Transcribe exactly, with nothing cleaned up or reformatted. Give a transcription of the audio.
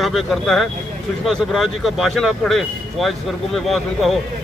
यहाँ पे करता है। सुषमा स्वराज जी का भाषण आप पढ़ें, वो आज स्वर्गों में वास उनका हो।